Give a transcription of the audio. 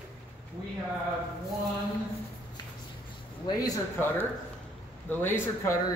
We have one laser cutter. The laser cutter